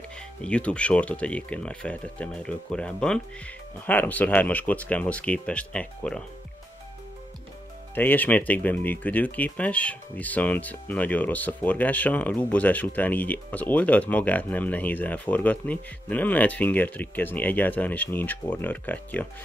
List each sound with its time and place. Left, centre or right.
0.4 s speech: centre
7.9 s speech: centre